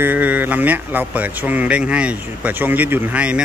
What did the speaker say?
คือลำเนี้ยเราเปิดช่วงเด้งให้เปิดช่วงยืดหยุ่นให้